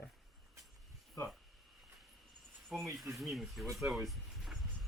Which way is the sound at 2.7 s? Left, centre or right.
Centre.